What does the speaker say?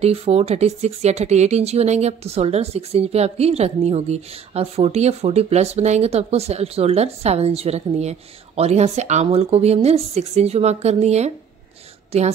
34, 36 या 38 इंच की बनाएंगे आप तो शोल्डर 6 इंच पे आपकी रखनी होगी। और 40 या 40 प्लस बनाएंगे तो आपको शोल्डर 7 इंच पे रखनी है। और यहाँ से आर्म होल को भी हमने 6 इंच पे मार्क करनी है। तो यहाँ।